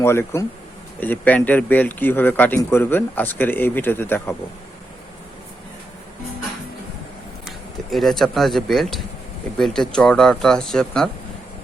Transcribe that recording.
আলাইকুম। এই যে প্যান্টের বেল্ট কিভাবে কাটিং করবেন আজকের এই ভিডিওতে দেখাবো। তো এটা হচ্ছে আপনার যে বেল্ট, এই বেল্টের চওড়াটা হচ্ছে আপনার